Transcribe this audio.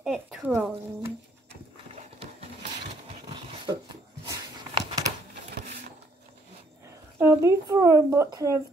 Itron. Now these robots have